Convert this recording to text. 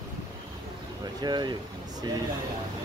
Right here you can see.